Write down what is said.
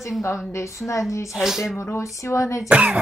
가운데 순환이 잘됨으로 시원해지는.